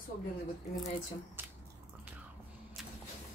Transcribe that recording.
Приспособлены вот именно этим.